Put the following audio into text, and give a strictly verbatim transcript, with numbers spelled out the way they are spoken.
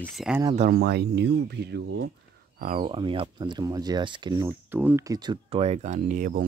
Another my new video. আর আমি আপনাদের মাঝে আজকে নতুন কিছু টয় গান নিয়ে এবং।